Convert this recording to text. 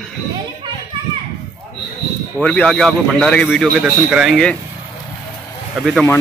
और भी आगे आपको भंडारे के वीडियो के दर्शन कराएंगे। अभी तो।